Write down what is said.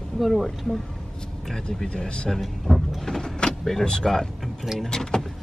Go to work tomorrow. I have to be there at 7. Baylor Scott and Plano.